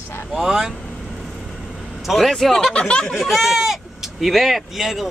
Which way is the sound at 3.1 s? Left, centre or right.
Centre.